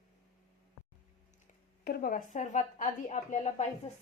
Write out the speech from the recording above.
तर बघा, सर्वात आधी आपल्याला बाहीचं